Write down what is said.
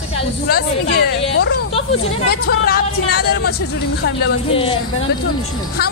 راست می‌گه، برو. به تو ربطی نداره ما چجوری می‌خوایم لباس بپوشیم. به تو.